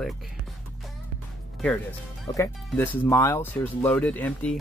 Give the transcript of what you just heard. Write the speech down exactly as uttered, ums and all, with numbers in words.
Click. Here it is. Okay, this is miles. Here's loaded, empty.